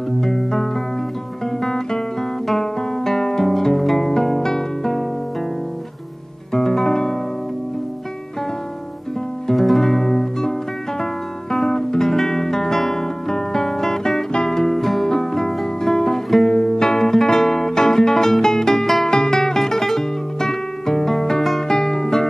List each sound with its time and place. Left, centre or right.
0.2 s music: centre
2.4 s guitar: centre
3.0 s guitar: centre
3.7 s music: centre
4.1 s music: centre
6.5 s music: centre
9.6 s music: centre
9.8 s music: centre
11.7 s guitar: centre
13.3 s music: centre
14.7 s music: centre